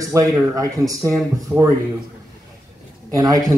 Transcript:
Later, I can stand before you and I can